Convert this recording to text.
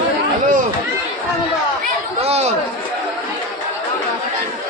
Hello.